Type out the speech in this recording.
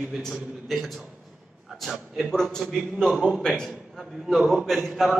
ছবিগুলো দেখেছো। আচ্ছা, এরপর হচ্ছে বিভিন্ন রোগ ব্যাধি। হ্যাঁ, বিভিন্ন রোগ ব্যাধির কারণে।